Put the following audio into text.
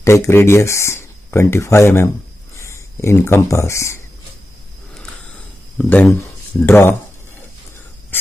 Take radius 25 mm in compass, then draw.